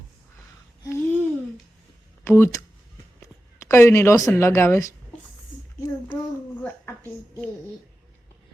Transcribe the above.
ભૂત કયું નહીં લોશન લગાવે છે.